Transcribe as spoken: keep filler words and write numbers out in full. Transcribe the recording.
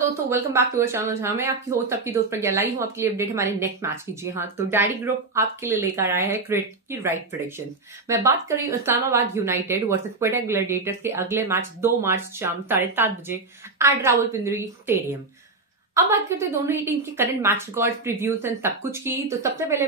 दोस्तों, welcome back to our channel, जहां मैं आपकी होस्ट आपकी दोस्त प्रज्ञा लाई हूं आपके लिए अपडेट हमारे नेक्स्ट मैच की। जी हाँ, तो डैडी ग्रुप आपके लिए लेकर आया है क्रिकेट की राइट प्रेडिक्शन। मैं बात कर रही हूँ Islamabad United versus Quetta gladiators के अगले मैच दो मार्च शाम साढ़े सात बजे एट रावलपिंडी स्टेडियम। अब बात करते हैं दोनों ही टीम के current match record, previews and सब कुछ की। तो सबसे पहले।